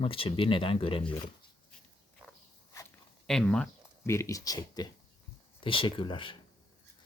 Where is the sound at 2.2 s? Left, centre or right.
Centre.